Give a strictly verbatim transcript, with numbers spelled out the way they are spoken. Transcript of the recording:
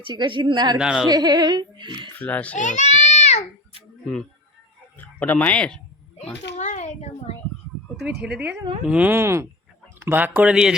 কচি কচি নারকেল। ফ্লাশ হুম, ওটা মায়ের। তোমার, এটা মায়ের। ও, তুমি ঢেলে দিয়েছো মা? হুম, ভাগ করে দিয়েছি।